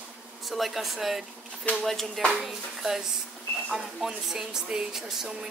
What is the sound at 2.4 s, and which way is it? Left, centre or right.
Speech, centre.